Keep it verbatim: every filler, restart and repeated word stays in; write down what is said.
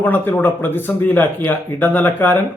ആരോപണത്തിലൂടെ പ്രതിസന്ധിയിലാക്കിയ ഇടനിലക്കാരൻ.